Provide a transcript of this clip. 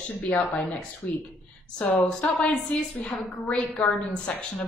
Should be out by next week. So stop by and see us. We have a great gardening section.